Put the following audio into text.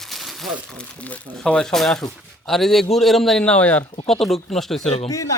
সবাই সবাই আসুক। আর এই যে গুড় এরম জানি না হয়, আর ও কতটুকু নষ্ট হয়েছে এরকম?